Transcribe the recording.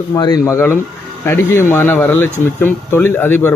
குமாரின் மகளும் நடிகையுமான வரலட்சுமிக்கும் தொழில் அதிபர்.